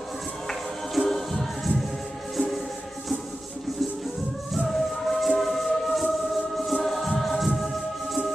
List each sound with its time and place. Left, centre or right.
0.5 s music: centre
4.6 s music: centre